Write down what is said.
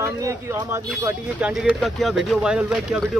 नहीं है कि आम आदमी पार्टी के कैंडिडेट का क्या वीडियो वायरल हुआ है, क्या वीडियो।